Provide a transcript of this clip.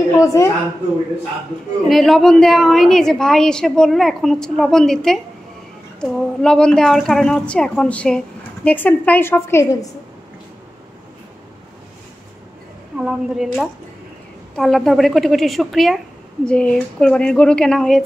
বোঝে মানে লবণ দেওয়া হয়নি, যে ভাই এসে বললো এখন হচ্ছে লবণ দিতে, তো লবণ দেওয়ার কারণে হচ্ছে এখন সে দেখছেন প্রায় সব খেয়ে ফেলছে। আলহামদুলিল্লাহ, তো আল্লাহর দরবারে কোটি কোটি শুক্রিয়া যে কোরবানির গরু কেনা হয়েছে।